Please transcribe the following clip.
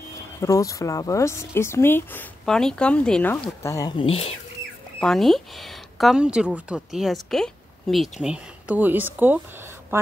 रोज़ flowers, इसमें पानी कम देना होता है, हमने पानी कम ज़रूरत होती है इसके बीच में, तो इसको।